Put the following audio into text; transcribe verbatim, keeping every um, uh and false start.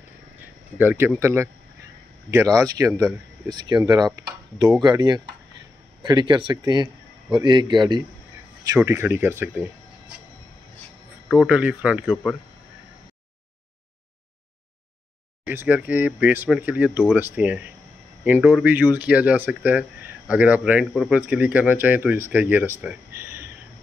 घर के मतलब गैराज के अंदर, इसके अंदर आप दो गाड़ियाँ खड़ी कर सकते हैं और एक गाड़ी छोटी खड़ी कर सकते हैं। टोटली फ्रंट के ऊपर। इस घर के बेसमेंट के लिए दो रास्ते हैं, इंडोर भी यूज़ किया जा सकता है। अगर आप रेंट पर्पज़ के लिए करना चाहें तो इसका ये रास्ता है।